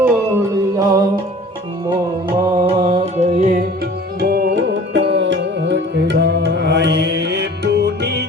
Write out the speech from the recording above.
મોમાં ગયે મોટા કરા. એ પુની.